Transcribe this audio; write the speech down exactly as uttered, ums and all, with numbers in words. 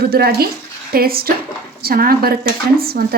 ಉದುರಾಗಿ taste ಚೆನ್ನಾಗಿ ಬರುತ್ತೆ friends. ಒಂಥರ.